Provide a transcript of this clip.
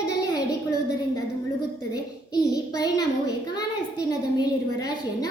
ಹರಡಿಕೊಳ್ಳುವುದರಿಂದ ಅದು ಮುಳುಗುತ್ತದೆ. ಇಲ್ಲಿ ಪರಿಣಾಮವು ಏಕಮಾನ ವಿಸ್ತೀರ್ಣದ ಮೇಲಿರುವ ರಾಶಿಯನ್ನು.